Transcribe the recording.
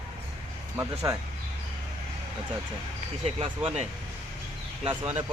মাদ্রাসায়? আচ্ছা আচ্ছা, কিসে ক্লাস ওয়ানে? ক্লাস ওয়ানে।